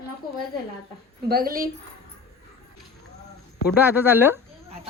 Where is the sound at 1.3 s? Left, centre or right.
Right.